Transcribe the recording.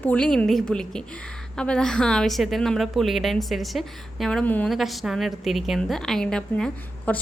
പുളിയുണ്ട് ഈ പുളിക്ക്. അപ്പോൾ അത് ആവശ്യത്തിന് നമ്മുടെ പുളിയുടെ അനുസരിച്ച് ഞാൻ ഇവിടെ 3 കഷ്ണമാണ് എടുത്തിരിക്കുന്നത്. അതിന്റെ ഒപ്പം ഞാൻ കുറച്ച്.